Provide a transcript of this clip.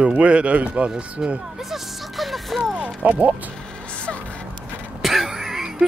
Weirdos, man, I swear. There's a sock on the floor. Oh, what? A sock.